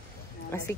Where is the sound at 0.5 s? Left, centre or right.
Centre.